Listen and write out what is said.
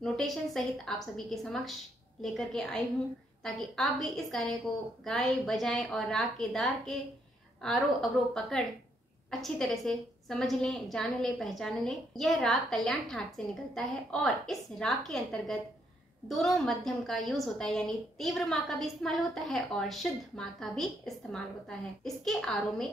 Notation सहित आप सभी के समक्ष लेकर के आई हूँ, ताकि आप भी इस गाने को गाएं, बजाएं और राग केदार के आरोह अवरोह पकड़ अच्छी तरह से समझ लें, जान लें, पहचान लें। यह राग कल्याण ठाट से निकलता है और इस राग के अंतर्गत दोनों मध्यम का यूज होता है, यानी तीव्र माँ का भी इस्तेमाल होता है और शुद्ध माँ का भी इस्तेमाल होता है। इसके आरोह में।